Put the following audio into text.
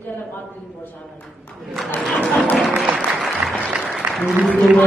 मात दिनुपर्छ। Thank you so much.